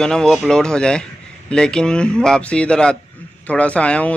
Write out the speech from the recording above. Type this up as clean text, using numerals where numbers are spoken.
ना वो अपलोड हो जाए। लेकिन वापसी इधर थोड़ा सा आया हूँ।